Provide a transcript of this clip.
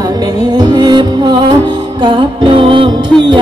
แม่พ่อกับน้องที่